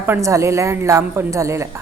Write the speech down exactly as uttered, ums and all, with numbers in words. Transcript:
पण झालेला आहे आणि लांब पण झालेला आहे.